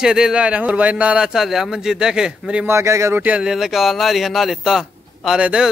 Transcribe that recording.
दे ला रहा हूँ। और भाई नारा चल रहा मंजीत देखे मेरी माँ क्या क्या रोटियां लेने का ना रही है ना लेता। अरे दे।